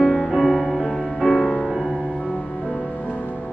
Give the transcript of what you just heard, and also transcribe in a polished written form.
(no speech)